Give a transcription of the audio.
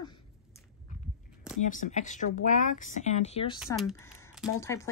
You have some extra wax, and here's some multi-plate.